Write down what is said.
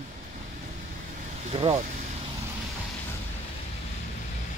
Град.